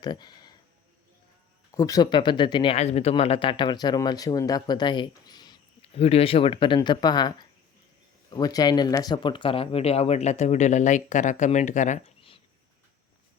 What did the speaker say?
खूप सोप्या पद्धतीने आज मी तुम्हाला ताटावरचा रुमाल शिवून दाखवत आहे. व्हिडिओ शेवटपर्यंत पहा व चॅनलला सपोर्ट करा. व्हिडिओ आवडला तर व्हिडिओला लाईक करा, कमेंट करा.